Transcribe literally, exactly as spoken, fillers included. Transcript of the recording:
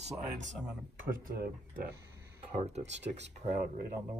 Sides, I'm gonna put the that part that sticks proud right on the